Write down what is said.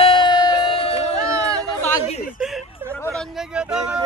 भाग।